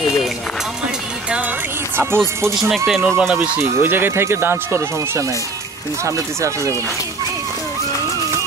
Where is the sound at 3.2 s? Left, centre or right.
Centre; by 6.7 s right.